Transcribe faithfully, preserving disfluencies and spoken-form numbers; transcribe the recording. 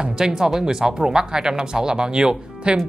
Chẳng chênh so với mười sáu Pro Max hai trăm năm mươi sáu là bao nhiêu. Thêm.